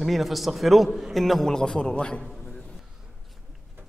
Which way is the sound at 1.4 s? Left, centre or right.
Centre.